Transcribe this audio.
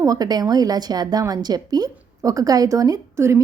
ఒకటేమో ఇలా చేద్దామని చెప్పి ఒక కాయతోని తురిమి.